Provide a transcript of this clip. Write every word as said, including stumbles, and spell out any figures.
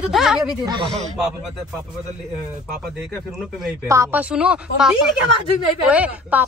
तो तुझे भी अभी देना। पापा पता पापा पता पापा देकर फिर उन्हें पे मैं ही पहनूंगा। पापा सुनो, पापा क्या बात हुई, मैं ओए पापा।